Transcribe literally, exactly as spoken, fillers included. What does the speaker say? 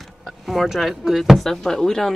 More dry goods and stuff, but we don't.